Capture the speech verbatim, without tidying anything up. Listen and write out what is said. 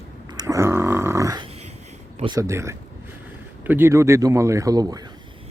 А, посадили. Тоді люди думали головою.